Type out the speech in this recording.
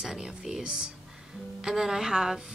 Any of these. And then I have